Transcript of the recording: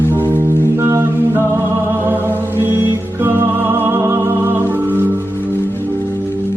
Nananalig ka.